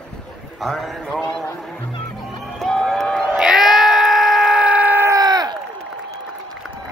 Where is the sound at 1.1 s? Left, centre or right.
Centre.